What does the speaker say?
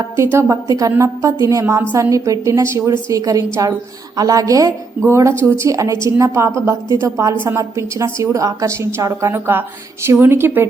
భక్తితో భక్తి కన్నప్ప తినే మాంసాన్ని పెట్టిన శివుడు స్వీకరించాడు. అలాగే గోడ చూచి అనే చిన్న పాప భక్తితో పాలు సమర్పించిన శివుడు ఆకర్షించాడు. కనుక శివునికి.